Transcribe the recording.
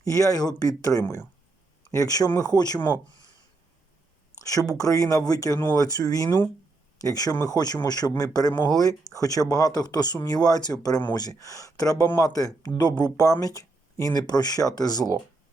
І я його підтримую. Якщо ми хочемо, щоб Україна витягнула цю війну, якщо ми хочемо, щоб ми перемогли, хоча багато хто сумнівається в перемозі, треба мати добру пам'ять і не прощати зло.